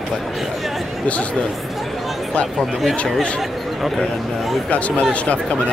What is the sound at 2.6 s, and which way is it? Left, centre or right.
Speech, centre.